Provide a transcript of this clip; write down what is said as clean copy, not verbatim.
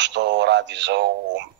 Što radi za ovu.